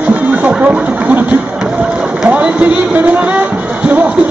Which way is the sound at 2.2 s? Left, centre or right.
Right.